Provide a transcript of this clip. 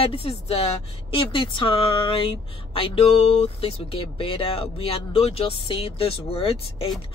This is the evening time. I know things will get better. We are not just saying these words and